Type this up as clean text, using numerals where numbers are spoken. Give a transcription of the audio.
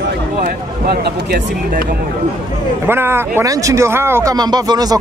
Napokea simu dakika moja. Bwana, wananchi ndio hao kama ambavyo unaweza.